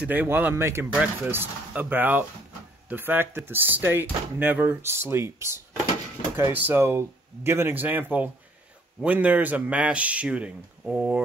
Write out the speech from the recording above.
Today, while I'm making breakfast, about the fact that the state never sleeps. Okay, so give an example. When there's a mass shooting or